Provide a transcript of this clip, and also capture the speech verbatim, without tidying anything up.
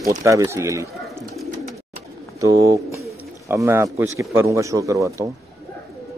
पोता है बेसिकली। तो अब मैं आपको इसके परों का शो करवाता हूँ।